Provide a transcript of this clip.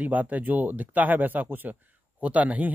बात है, जो दिखता है वैसा कुछ होता नहीं है।